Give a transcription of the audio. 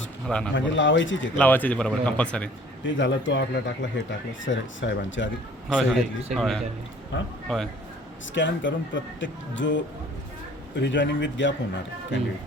राहणार. म्हणजे लावायचीच आहे. लावायचे, बरोबर, कंपल्सरी. ते झालं, तो आकडा टाकला, हे टाकलं, सर साहेबांची आधी सही घेतली. हां. स्कॅन करून प्रत्येक जो रिजॉईनिंग विथ गॅप होणार कॅन्डिडेट.